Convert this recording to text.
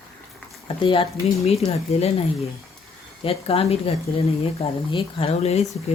आता यात मी मीठ घातलेलं नाही आहे. यात का मीठ घातलेलं नाही आहे? कारण हे खारवलेले सुके.